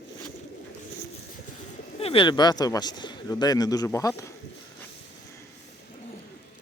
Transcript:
І біля бювету, бачите, людей не дуже багато.